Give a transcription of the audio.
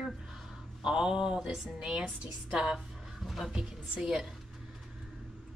All this nasty stuff. I don't know if you can see it.